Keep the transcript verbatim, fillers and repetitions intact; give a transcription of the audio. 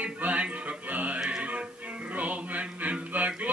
Banks o' Clyde, roaming in the.